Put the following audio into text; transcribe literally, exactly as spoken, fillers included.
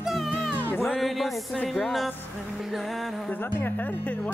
It's not When you lubang, it's just a say grass. nothing at all. There's nothing ahead.